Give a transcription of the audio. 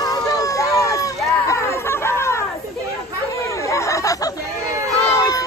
Yes, yes, yes!